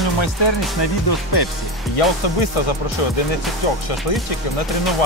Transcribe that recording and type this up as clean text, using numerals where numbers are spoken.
Майстерність на відео з Пепсі. Я особисто запрошу 11 щасливчиків на тренування.